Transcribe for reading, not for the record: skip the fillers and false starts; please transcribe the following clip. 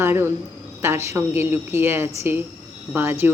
কারণ তার সঙ্গে লুকিয়ে আছে।